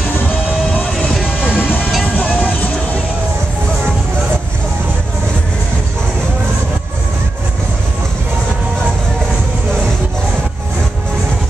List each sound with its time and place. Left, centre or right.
1.2 s vehicle: centre
2.0 s music: left